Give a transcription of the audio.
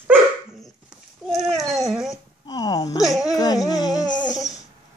Oh my goodness.